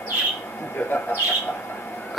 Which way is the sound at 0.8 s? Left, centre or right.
Left.